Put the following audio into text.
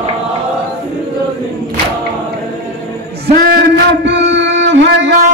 ज़ैनब है।